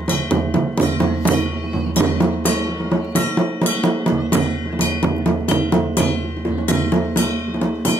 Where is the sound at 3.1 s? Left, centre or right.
Centre.